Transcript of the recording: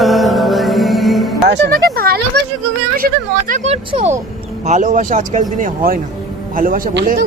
আমি তোমাকে ভালোবাসি, তুমি আমার সাথে মজা করছো। ভালোবাসা আজকাল দিনে হয় না, ভালোবাসা বলে।